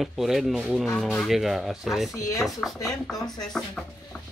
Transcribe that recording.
Por él no, uno no llega a hacer esto. Así es usted, entonces.